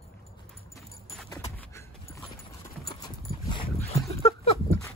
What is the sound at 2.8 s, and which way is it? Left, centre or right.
Dog, centre.